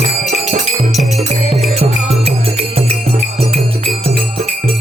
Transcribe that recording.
(no speech)